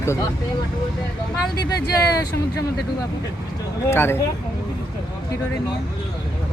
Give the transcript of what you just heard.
মালদ্বীপে যে সমুদ্রের মধ্যে ডুবাবো। কারে? হিরোরে নিয়ে।